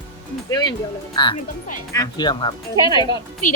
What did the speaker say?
เปรี้ยวอย่างเดียวเลย อ่ะ มันต้องใส่ น้ำเชื่อมครับ แค่ไหนก่อนสี